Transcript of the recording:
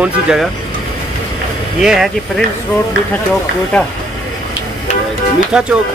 कौन सी जगह? ये है जी प्रिंस रोड, मीठा चौक, क्वेटा। मीठा चौक।